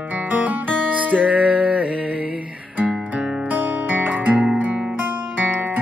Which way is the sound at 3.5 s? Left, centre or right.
Right.